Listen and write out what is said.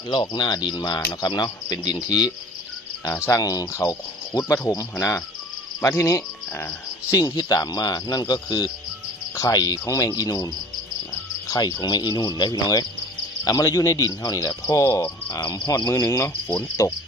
ลอกหน้าดินมานะครับเนาะเป็นดินที่ สร้างเขาขุดมาถมนะ มาที่นี้ สิ่งที่ตามมานั่นก็คือ ไข่ของแมงอีนูน ไข่ของแมงอีนูนได้พี่น้องเอ้ย มันอยู่ในดินเท่านี้แหละพ่อฮอดมือหนึ่งเนาะฝนตก